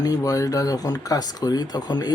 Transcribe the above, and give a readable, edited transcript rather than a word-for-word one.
বয়সটা যখন কাজ করি তখন।